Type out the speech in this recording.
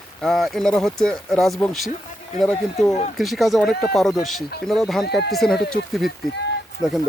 এনারা হচ্ছে রাজবংশী, এনারা কিন্তু কৃষিকাজে অনেকটা পারদর্শী। এনারা ধান কাটতেছেন হয়তো চুক্তিভিত্তিক। দেখেন।